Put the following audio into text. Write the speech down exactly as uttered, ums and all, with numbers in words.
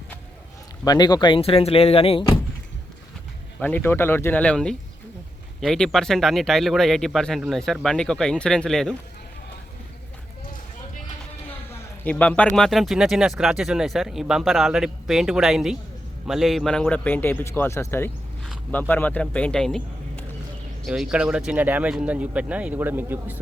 బండికి ఒక ఇన్సూరెన్స్ లేదు కానీ బండి టోటల్ ఒరిజినలే ఉంది. ఎయిటీ పర్సెంట్ అన్ని టైర్లు కూడా ఎయిటీ పర్సెంట్ ఉన్నాయి సార్. బండికి ఒక ఇన్సూరెన్స్ లేదు. ఈ బంపర్కి మాత్రం చిన్న చిన్న స్క్రాచెస్ ఉన్నాయి సార్. ఈ bumper already paint కూడా అయింది. మళ్ళీ మనం కూడా పెయింట్ వేయించుకోవాల్సి వస్తుంది. బంపర్ మాత్రం పెయింట్ అయింది. ఇగో ఇక్కడ కూడా చిన్న డ్యామేజ్ ఉందని చూపెట్టిన, ఇది కూడా మీకు చూపిస్తున్నాను.